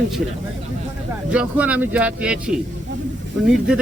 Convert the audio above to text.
ছিলাম। যখন আমি যা চেয়েছি নির্দ্বিধায়।